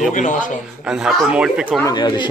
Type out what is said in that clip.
Genau schauen. Ein Hypermold bekommen. Ja, die